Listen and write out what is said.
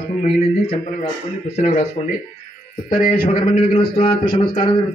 మిగిలింది చెంపలకు రాసుకోండి, పుస్తలకు రాసుకోండి. ఉత్తరే శుభకర్మణి విఘ్నోస్వాత్మ నమస్కారం.